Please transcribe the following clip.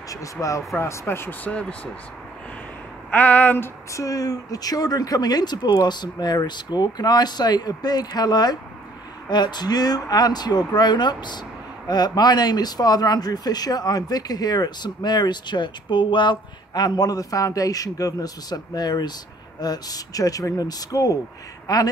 As well for our special services. And to the children coming into Bulwell St Mary's School, can I say a big hello to you and to your grown-ups. My name is Father Andrew Fisher. I'm vicar here at St Mary's Church, Bulwell, and one of the foundation governors for St Mary's Church of England School. And